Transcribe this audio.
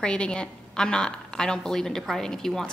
Craving it. I don't believe in depriving. If you want